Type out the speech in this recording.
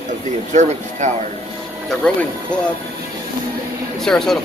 Of the Observance Towers, the Rowing Club in Sarasota,